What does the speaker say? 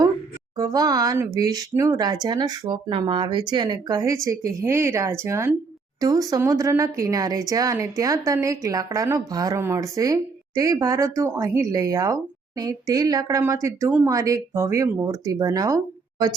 ભગવાન વિષ્ણુ રાજાના સ્વપ્નમાં આવે છે અને કહે છે કે હે રાજન, તું સમુદ્રના કિનારે જા અને ત્યાં તને એક લાકડાનો ભારો મળશે. તે ભારો તું અહીં લઈ આવ અને તે લાકડામાંથી તું મારી એક ભવ્ય મૂર્તિ બનાવ. પછી